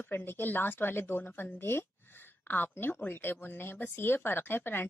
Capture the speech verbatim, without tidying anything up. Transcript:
Friend देखिए last वाले दोनों फंदे आपने उल्टे बुनने हैं, बस ये फर्क है फ्रंट।